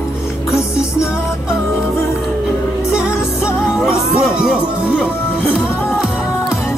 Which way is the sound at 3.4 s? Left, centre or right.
Centre.